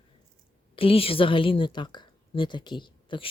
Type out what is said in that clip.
Кліщ взагалі не такий. Так.